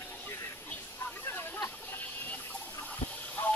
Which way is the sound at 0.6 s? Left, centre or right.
Left.